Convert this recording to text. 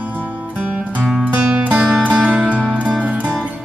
(no speech)